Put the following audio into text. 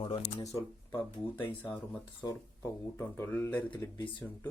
ನೋಡುವ. ನಿನ್ನೆ ಸ್ವಲ್ಪ ಬೂತಾಯಿ ಸಾರು ಮತ್ತು ಸ್ವಲ್ಪ ಊಟ ಉಂಟು, ಒಳ್ಳೆ ರೀತಿಯಲ್ಲಿ ಬಿಸಿ ಉಂಟು.